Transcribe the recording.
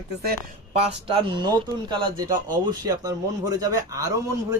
থাকতেছে পাঁচটা নতুন কালার, যেটা অবশ্যই আপনার মন ভরে যাবে, আরো মন ভরে।